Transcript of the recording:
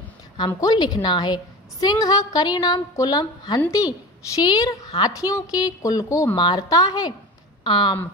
हमको लिखना है। सिंह करीणाम कुलम हंति, शेर हाथियों के कुल को मारता है। आम।